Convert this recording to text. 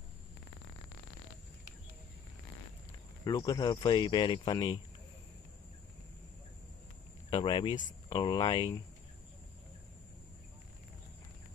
Look at her face, very funny. A rabbit, a lion.